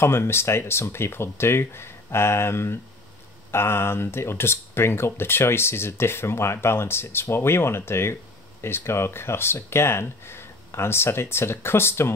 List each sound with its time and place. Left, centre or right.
0.0 s speech: left